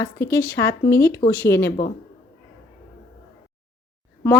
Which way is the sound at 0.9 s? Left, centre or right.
Left.